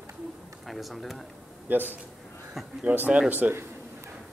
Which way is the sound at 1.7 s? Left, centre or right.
Right.